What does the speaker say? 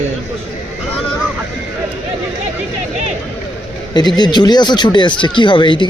এদিক দিয়ে জুলিয়াসও ছুটে এসছে, কি হবে এইদিকে?